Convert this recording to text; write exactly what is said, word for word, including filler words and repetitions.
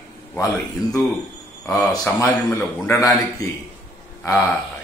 వాళ్ళు హిందూ సమాజంలో ఉండడానికి ఆ.